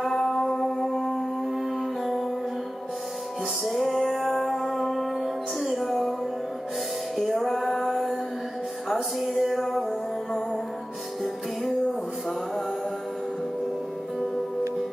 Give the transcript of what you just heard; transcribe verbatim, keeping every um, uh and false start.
Down on his it all. Here I, I see that all and beautiful.